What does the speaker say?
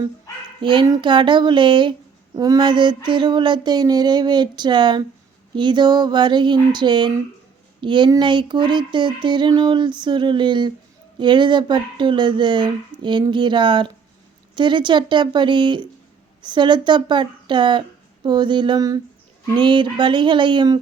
என் கடவுளே, உமது திருவுளத்தை நிறைவேற்ற இதோ வருகின்றேன். என்னைக் குறித்துத் திருநூல் சுருளில் எழுதப்பட்டுள்ளது என்கிறார். திருச்சட்டப்படி செலுத்தப்பட்ட போதிலும் நீர் பலிகளையும்.